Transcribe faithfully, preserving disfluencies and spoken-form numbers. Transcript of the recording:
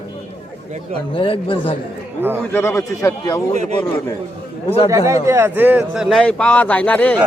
একবার ওই যারা বেশি ষাট টাকা, ওই যে পড়লো। নাই, পাওয়া যায় না রে।